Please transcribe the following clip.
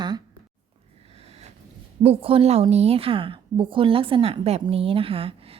บุคคลเหล่านี้ค่ะ บุคคลลักษณะแบบนี้นะคะ